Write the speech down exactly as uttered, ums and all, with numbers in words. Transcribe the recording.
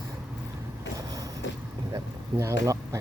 แบบย่างเลาะไป